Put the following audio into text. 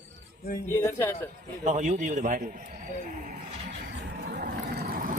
हो, येऊ दे, येऊ दे, बाहेर येऊ दे.